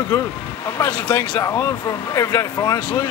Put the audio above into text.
Good. A massive thanks to Alan from Everyday Finance Solutions.